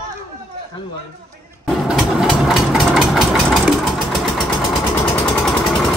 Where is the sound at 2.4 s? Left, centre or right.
Centre.